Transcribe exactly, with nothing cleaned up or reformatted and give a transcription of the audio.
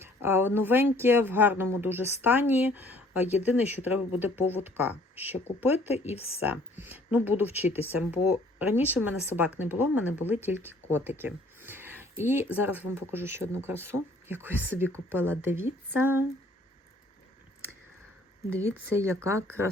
Новеньке, в гарному дуже стані. Єдине, що треба буде поводка ще купити, і все. Ну, буду вчитися, бо раніше в мене собак не було, в мене були тільки котики. І зараз вам покажу ще одну красу, яку я собі купила. Дивіться. Дивіться, яка краса.